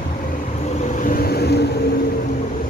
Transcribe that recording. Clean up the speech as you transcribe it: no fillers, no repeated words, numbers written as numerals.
(no speech)